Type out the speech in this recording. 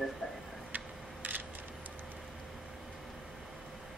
Parejas.